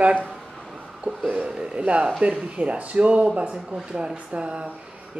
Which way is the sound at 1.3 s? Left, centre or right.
Right.